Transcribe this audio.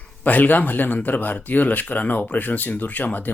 पहलगाम हल्ल्यानंतर भारतीय लष्करानं ऑपरेशन सिंदूरच्या माध्यमातून.